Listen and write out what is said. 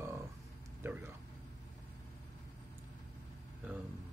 There we go.